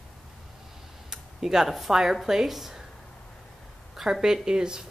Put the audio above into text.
You got a fireplace. Carpet is